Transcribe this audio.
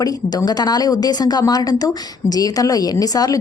దొంగతనాలే ఉద్దేశంగా మారడంతో జీవితంలో ఎన్నిసార్లు.